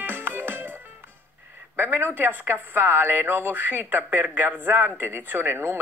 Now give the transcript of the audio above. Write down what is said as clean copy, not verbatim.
Benvenuti a Scaffale, nuova uscita per Garzanti, edizione numero